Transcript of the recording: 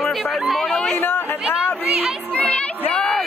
Our friend Monalina and Abby. Ice cream! Yes!